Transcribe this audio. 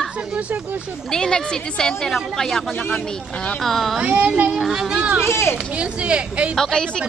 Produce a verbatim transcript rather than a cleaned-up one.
Hindi, nag-city center ako kaya ako naka-makeup. Um, Music. Okay, si.